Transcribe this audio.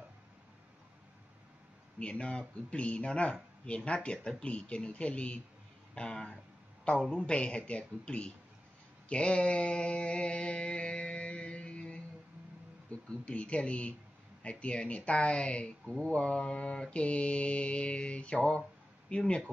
Nim no kwv plis no na, ces hnab riam tawv plis ces nws thiaj li tau lub npe hais tias kwv plis. Ces tus kwv plis thiaj li hais tias, Niam tais, kuv ces xyov ib lub niag.